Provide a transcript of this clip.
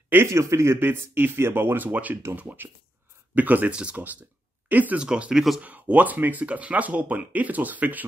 If you're feeling a bit iffy about wanting to watch it, don't watch it. Because it's disgusting. It's disgusting because what makes it, that's the whole point. If it was fiction,